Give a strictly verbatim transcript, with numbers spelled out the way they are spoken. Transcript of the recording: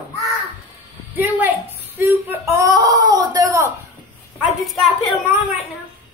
They're like super, oh, they're going. I just gotta put them on right now.